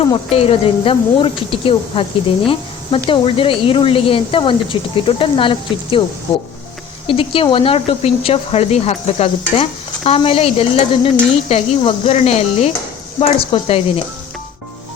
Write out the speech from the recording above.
ಮೊಟ್ಟೆ ಇರೋದ್ರಿಂದ 3 ಚಿಟಿಕೆ ಉಪ್ಪು ಹಾಕಿದ್ದೀನಿ. ಮತ್ತು ಉಳಿದಿರೋ ಈರುಳ್ಳಿಗೆ ಅಂತ 1 ಚಿಟಿಕೆ, ಟೋಟಲ್ 4 ಚಿಟಿಕೆ ಉಪ್ಪು. ಇದಕ್ಕೆ 1 or 2 pinch of ಹಳದಿ ಹಾಕಬೇಕಾಗುತ್ತೆ. ಆಮೇಲೆ ಇದೆಲ್ಲದನ್ನು ನೀಟಾಗಿ ಒಗ್ಗರಣೆಯಲ್ಲಿ ಬಾಡಿಸ್ಕೊತಾ ಇದ್ದೀನಿ.